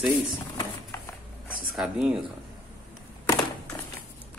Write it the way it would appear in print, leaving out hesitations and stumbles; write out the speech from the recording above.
Vocês, né? Esses cabinhos, ó.